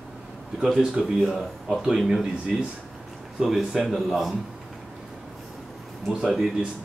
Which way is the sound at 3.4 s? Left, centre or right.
Centre.